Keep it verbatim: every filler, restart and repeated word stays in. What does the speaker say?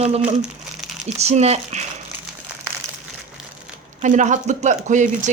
Kanalımın içine hani rahatlıkla koyabilecek.